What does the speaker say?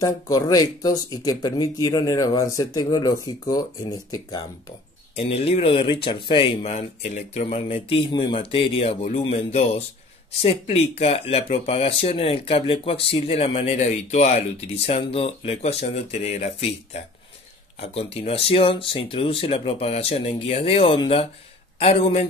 Correctos y que permitieron el avance tecnológico en este campo. En el libro de Richard Feynman, Electromagnetismo y Materia, volumen 2, se explica la propagación en el cable coaxil de la manera habitual, utilizando la ecuación del telegrafista. A continuación, se introduce la propagación en guías de onda, argumentando